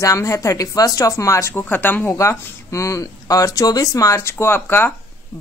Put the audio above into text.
Exam है 31 मार्च को खत्म होगा और 24 मार्च को आपका।